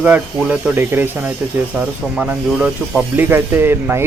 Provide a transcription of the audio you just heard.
పూలతో డెకరేషన్ అయితే చేశారు. సో మనం చూడొచ్చు పబ్లిక్ అయితే నైట్.